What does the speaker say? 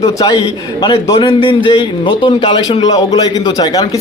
চাই, মানে দৈনন্দিন যেই নতুন কালেকশনগুলো ওগুলাই কিন্তু চাই, কারণ।